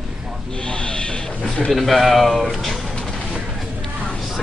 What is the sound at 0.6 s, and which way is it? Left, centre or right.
Music, left.